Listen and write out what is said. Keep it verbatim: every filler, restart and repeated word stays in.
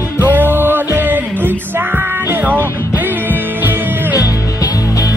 Lord, let it keep shining on me.